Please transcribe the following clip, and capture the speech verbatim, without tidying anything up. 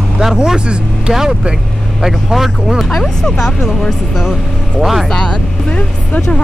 That horse is galloping like hardcore. I always feel bad for the horses though. It's Why? Sad. They have such a hard